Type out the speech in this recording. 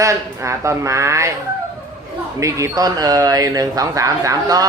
นต้นไม้ มีกี่ต้นเอ่ย1 2 3 3ต้